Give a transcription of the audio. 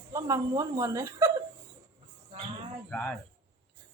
เรามักม่วนม่วนเลย ใช่